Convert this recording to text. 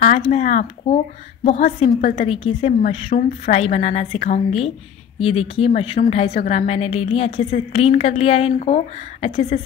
आज मैं आपको बहुत सिंपल तरीके से मशरूम फ्राई बनाना सिखाऊंगी। ये देखिए मशरूम 250 ग्राम मैंने ले ली, अच्छे से क्लीन कर लिया है इनको, अच्छे से।